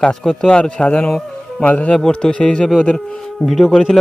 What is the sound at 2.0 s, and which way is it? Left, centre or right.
Speech, centre.